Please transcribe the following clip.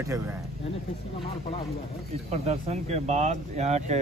बैठे हुए हैं। इस प्रदर्शन के बाद यहाँ के।